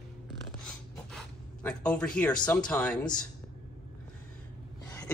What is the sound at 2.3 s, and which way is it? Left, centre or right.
Speech, centre.